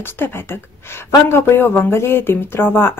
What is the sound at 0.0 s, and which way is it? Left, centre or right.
Speech, left.